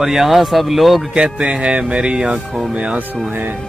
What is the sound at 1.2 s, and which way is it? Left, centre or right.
Speech, right.